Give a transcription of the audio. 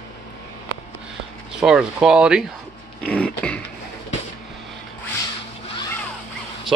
As far as the quality, so